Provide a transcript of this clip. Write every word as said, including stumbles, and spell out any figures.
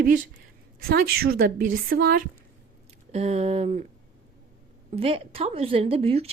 Bir sanki şurada birisi var. Ee, ve tam üzerinde büyük.